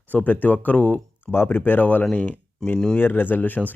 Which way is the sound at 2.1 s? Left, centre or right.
Left.